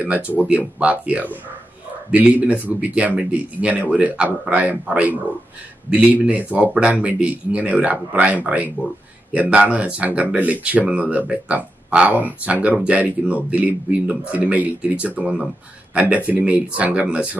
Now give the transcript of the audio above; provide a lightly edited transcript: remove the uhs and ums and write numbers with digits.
എന്ന ചോദ്യം ബാക്കിയാകുന്നു. ദിലീപിനെ സുഖിപ്പിക്കാൻ വേണ്ടി ഇങ്ങനെ ഒരു അഭിപ്രായം പറയുമ്പോൾ, ദിലീപിനെ സോപ്പിടാൻ വേണ്ടി ഇങ്ങനെ ഒരു അഭിപ്രായം പറയുമ്പോൾ എന്താണ് ശങ്കറിന്റെ ലക്ഷ്യമെന്നത് വ്യക്തം. പാവം ശങ്കർ വിചാരിക്കുന്നു ദിലീപ് വീണ്ടും സിനിമയിൽ തിരിച്ചെത്തുമെന്നും തന്റെ സിനിമയിൽ ശങ്കറിന്